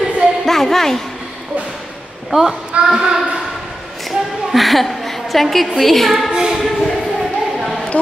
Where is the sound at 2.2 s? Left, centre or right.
Centre.